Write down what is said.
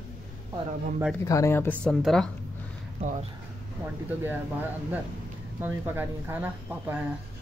और अब हम बैठ के खा रहे हैं यहाँ पे संतरा। और मोंटी तो गया है बाहर अंदर, मम्मी पका रही है खाना, पापा हैं।